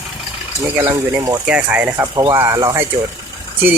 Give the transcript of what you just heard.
นี่กำลังอยู่ในโหมดแก้ไขนะครับ เพราะว่าเราให้โจทย์ที่